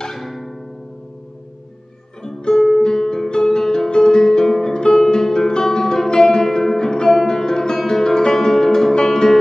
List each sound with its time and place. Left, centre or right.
0.2 s music: centre
2.2 s music: centre